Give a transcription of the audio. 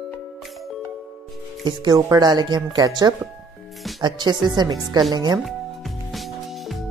इसके ऊपर डालेंगे हम केचप। अच्छे से इसे मिक्स कर लेंगे हम।